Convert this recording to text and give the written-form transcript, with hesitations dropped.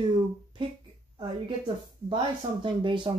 You get to buy something based on